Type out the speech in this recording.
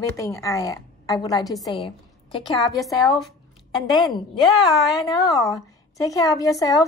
Everything I would like to say, take care of yourself. And then, yeah, I know, take care of yourself.